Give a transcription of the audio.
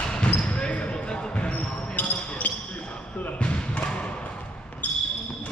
因为我在这边，这边要这边，对吧？对。